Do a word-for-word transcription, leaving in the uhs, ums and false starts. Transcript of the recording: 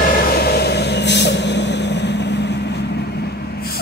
(no speech)